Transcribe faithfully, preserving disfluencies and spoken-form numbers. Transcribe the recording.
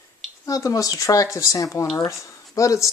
Not the most attractive sample on earth, but it's